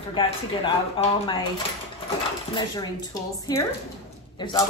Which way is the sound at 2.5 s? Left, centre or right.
Centre.